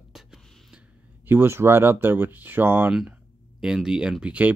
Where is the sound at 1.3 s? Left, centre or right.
Right.